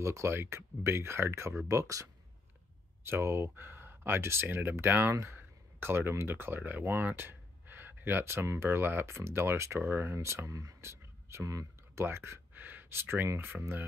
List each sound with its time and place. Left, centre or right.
0.0 s speech: right
3.0 s speech: right